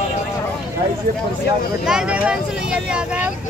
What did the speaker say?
Guys ये प्रसाद guys देखो अंशुल भैया भी आ गए।